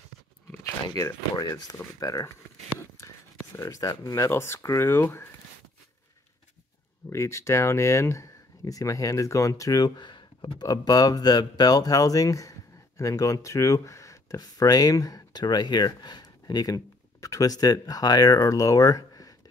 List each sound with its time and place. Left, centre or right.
1.0 s speech: left
3.5 s speech: left
7.1 s speech: left
9.8 s speech: left
14.4 s speech: left